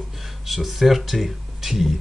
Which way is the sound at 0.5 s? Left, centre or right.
Centre.